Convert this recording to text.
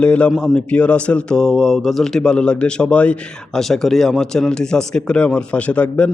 এলাম আমি প্রিয় রাসেল। তো গজলটি ভালো লাগলে সবাই আশা করি আমার চ্যানেলটি সাবস্ক্রাইব করে আমার পাশে থাকবেন।